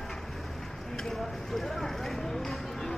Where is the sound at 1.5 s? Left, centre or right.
Centre.